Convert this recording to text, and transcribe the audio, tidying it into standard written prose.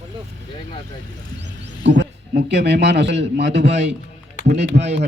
ખૂબ મુખ્ય મહેમાન અસલ માધુભાઈ પુનિતભાઈ.